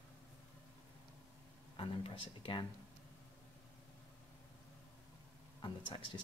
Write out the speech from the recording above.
And then press it again, and the text is